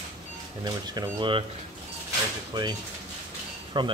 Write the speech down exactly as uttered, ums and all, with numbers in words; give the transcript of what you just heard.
And then we're just gonna work basically from that.